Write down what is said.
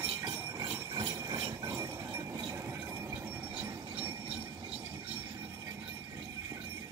(no speech)